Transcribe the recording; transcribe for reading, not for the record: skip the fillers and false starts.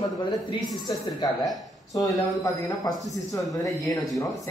வந்து பார்த்தீங்கன்னா 3 சிஸ்டர்ஸ் இருக்காங்க. ஸோ இதில் வந்து பார்த்தீங்கன்னா ஃபர்ஸ்ட் சிஸ்டர் வந்து பார்த்தீங்கன்னா ஏன்னு வச்சுக்கிறோம்.